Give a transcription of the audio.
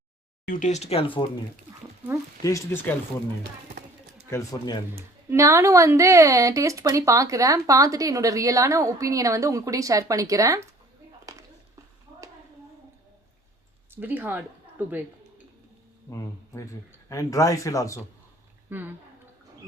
You taste California. Taste this California. California almond. நானும் வந்து taste பண்ணி பார்க்குறேன். பார்த்துட்டு என்னோட ரியலான ஒப்பீனியனை வந்து உங்க கூட ஷேர் பண்ணிக்கிறேன். Very hard to break. Wait, wait. And dry feel also.